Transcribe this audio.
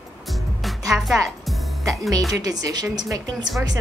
Have that major decision to make things work.